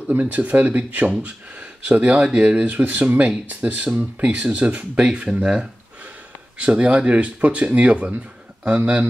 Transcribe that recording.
Them into fairly big chunks. So the idea is, with some meat, there's some pieces of beef in there. So the idea is to put it in the oven and then